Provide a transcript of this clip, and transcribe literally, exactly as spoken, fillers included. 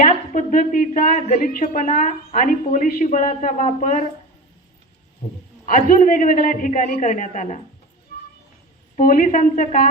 याच पद्धतीचा गलिच्छपणा आणि पोलिसी बळाचा वापर अजून वेगवेगळ्या ठिकाणी करण्यात आला. पोलिसांचं काम.